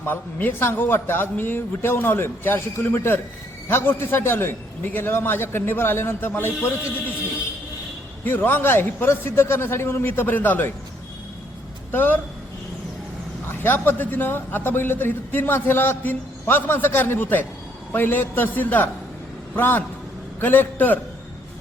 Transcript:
मला मी एक सांगावं वाटतं, आज मी विट्याहून आलोय, 400 किलोमीटर ह्या गोष्टीसाठी आलोय. मी गेलेला माझ्या कन्येवर आल्यानंतर मला ही परिस्थिती दिसली, ही रॉंग आहे, ही परत सिद्ध करण्यासाठी म्हणून मी इथंपर्यंत आलोय. तर ह्या पद्धतीनं आता बघितलं तर इथं तीन माणसाला तीन पाच माणसं कारणीभूत आहेत. पहिले तहसीलदार, प्रांत, कलेक्टर.